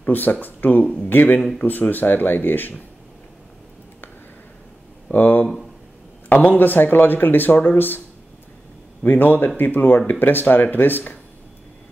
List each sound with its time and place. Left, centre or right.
0.0 s speech: left
5.1 s speech: left
9.0 s speech: left